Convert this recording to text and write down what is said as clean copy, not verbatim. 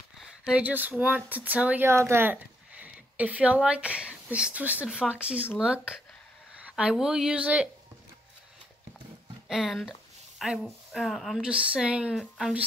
I just want to tell y'all that if y'all like this Twisted Foxy's look, I will use it. And I'm just saying.